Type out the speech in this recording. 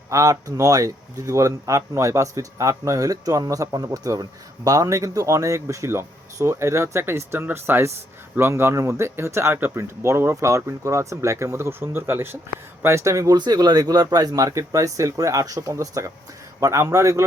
8-9 যদি বলেন, 8-9, 5 ফিট 8-9 হলে 54-56 পড়তে পারবেন। 52 কিন্তু অনেক বেশি লং। সো এটা হচ্ছে একটা standard size long গাউনের মধ্যে। এ হচ্ছে আরেকটা প্রিন্ট, বড় বড় ফ্লাওয়ার প্রিন্ট করা আছে ব্ল্যাকের মধ্যে, খুব সুন্দর কালেকশন। প্রাইসটা আমি বলছি, এগুলো regular price, market price sell করে 850 টাকা, বাট আমরা রেগুলার।